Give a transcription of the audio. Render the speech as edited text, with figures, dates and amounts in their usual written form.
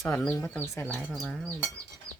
ช้อนหนึ่งบ่ต้องใส่หลายเพราะว่าเรา